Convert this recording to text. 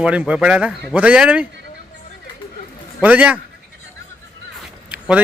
વાડીને ભય પડ્યા હતા. ઊભો થઈ જાય ને, ઊભો થઈ જા. ઊભો થઈ.